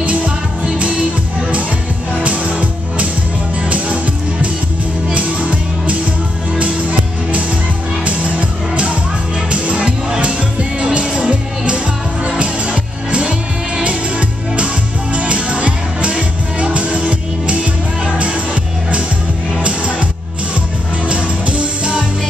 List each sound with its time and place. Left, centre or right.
0.0 s music: right
2.2 s music: right
15.1 s music: right
21.1 s music: right